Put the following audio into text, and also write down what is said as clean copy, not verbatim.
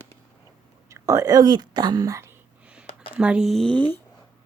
여기 있다, 한 마리. 한 마리.